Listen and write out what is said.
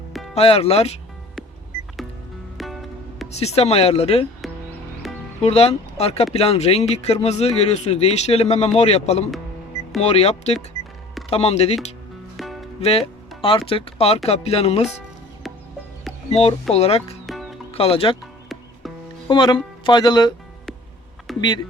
Ayarlar, sistem ayarları. Buradan arka plan rengi kırmızı görüyorsunuz. Değiştirelim, hemen mor yapalım. Mor yaptık. Tamam dedik. Ve artık arka planımız mor olarak kalacak. Umarım faydalı bir